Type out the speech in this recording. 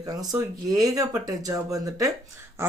So ஏகப்பட்ட job வந்துட்டு.